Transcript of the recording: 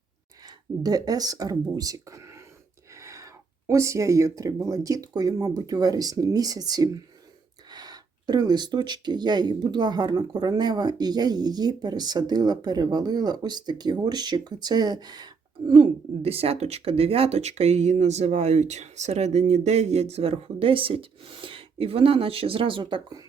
ДС Арбузик. Ось я її отримала діткою, мабуть, у вересні місяці. Три листочки, я її була гарна коренева, і я її пересадила, перевалила. Ось такий горщик. Це, ну, десяточка, дев'яточка її називають. Всередині 9, зверху 10. І вона, наче зразу так.